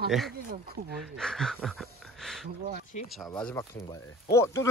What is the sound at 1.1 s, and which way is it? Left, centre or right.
Speech, centre.